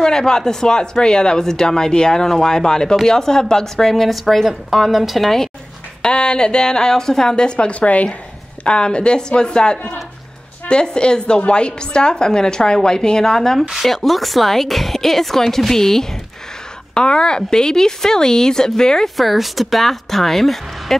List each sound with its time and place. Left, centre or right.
0.0 s speech: centre
6.0 s a woman's voice: centre
19.1 s a woman's voice: centre